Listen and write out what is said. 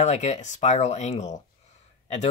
Like a spiral angle. And they're